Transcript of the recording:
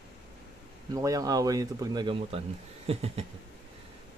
Ano kayang away nito pag nagamutan?